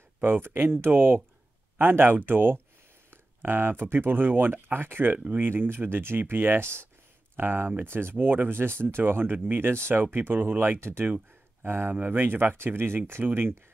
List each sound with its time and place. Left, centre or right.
0.2 s speech: right
5.1 s speech: right
5.5 s speech: right
10.8 s speech: right